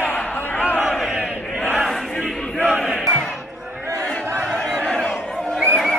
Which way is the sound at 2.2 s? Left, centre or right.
Centre.